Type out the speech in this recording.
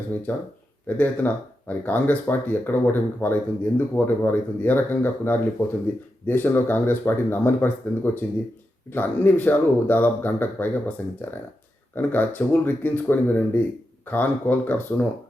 ఇచ్చారు. పెద్ద ఎత్తున మరి కాంగ్రెస్ పార్టీ ఎక్కడ ఓటమికి పాలవుతుంది, ఎందుకు ఓటమి పాలవుతుంది, ఏ రకంగా కునారిల్లిపోతుంది, దేశంలో కాంగ్రెస్ పార్టీ నమ్మని పరిస్థితి ఎందుకు వచ్చింది, ఇట్లా అన్ని విషయాలు దాదాపు గంటకు పైగా ప్రసంగించారు ఆయన. కనుక చెవులు రిక్కించుకొని వినండి, ఖాన్ కోల్కర్ సునో.